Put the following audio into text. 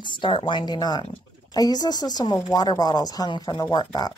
Start winding on. I use a system of water bottles hung from the warp belt.